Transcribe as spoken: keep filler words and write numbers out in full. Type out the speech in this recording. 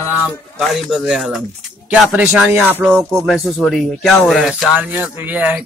नाम कारी बदर आलम। क्या परेशानियां आप लोगों को महसूस हो रही है, क्या हो रहा है? परेशानियां तो ये है।